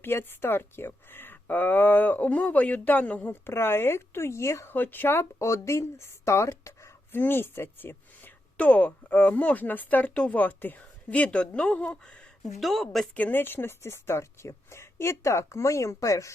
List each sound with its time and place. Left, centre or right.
0.0 s speech: left
4.7 s speech: left
7.1 s speech: left; by 13.1 s centre
13.1 s speech: left